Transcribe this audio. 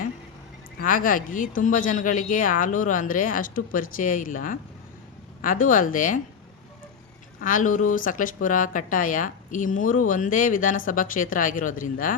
ಹಾಗಾಗಿ ತುಂಬ ಜನಗಳಿಗೆ ಆಲೂರು ಅಂದರೆ ಅಷ್ಟು ಪರಿಚಯ ಇಲ್ಲ. ಅದು ಅಲ್ಲದೆ ಆಲೂರು, ಸಕಲೇಶಪುರ, ಕಟ್ಟಾಯ ಈ ಮೂರು ಒಂದೇ ವಿಧಾನಸಭಾ ಕ್ಷೇತ್ರ ಆಗಿರೋದ್ರಿಂದ.